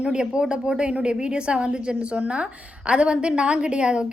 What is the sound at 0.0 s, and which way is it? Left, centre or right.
A woman's voice, right.